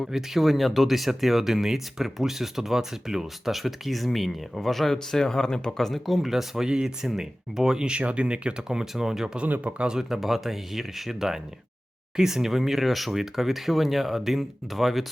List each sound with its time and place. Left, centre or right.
0.1 s speech: centre
4.9 s speech: centre
7.9 s speech: right; by 9.3 s centre
9.5 s speech: right
9.8 s speech: centre
10.2 s speech: centre